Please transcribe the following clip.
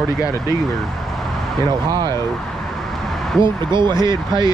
Already got a dealer in Ohio wanting to go ahead and pay.